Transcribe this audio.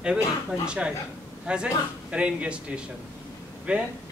Every panchayat has a rain gauge station where